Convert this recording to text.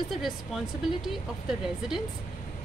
It's the responsibility of the residents.